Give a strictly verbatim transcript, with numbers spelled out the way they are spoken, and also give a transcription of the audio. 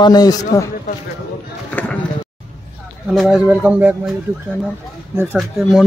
नहीं इसका। Hello guys, welcome back my YouTube channel. देख सकते हैं।